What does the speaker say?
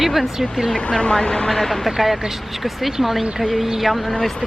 Потрібен світильник нормальний. У мене там така якась штучка стоїть маленька, її явно не вистачає.